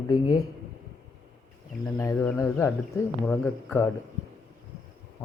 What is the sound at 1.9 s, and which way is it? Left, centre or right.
Speech, centre.